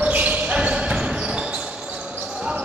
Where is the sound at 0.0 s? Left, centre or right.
Right.